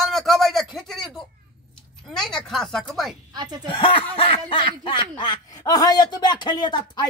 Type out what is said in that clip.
में कहबै जे खिचड़ी दू नहीं ने खा सकबै। अच्छा अच्छा जल्दी जल्दी खींचू ना। अहाँ एतबे खेलिए त।